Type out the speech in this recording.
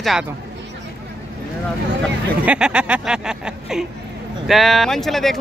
चाहत हूँ। त मंच ला देख।